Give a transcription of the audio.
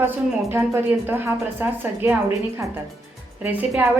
पासून मोठ्यांपर्यंत हा प्रसाद सगळे आवडीने खातात. रेसिपी आवड.